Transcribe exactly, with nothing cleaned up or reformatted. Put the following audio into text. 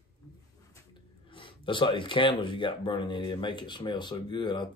That's like these candles you got burning in here, make it smell so good. I,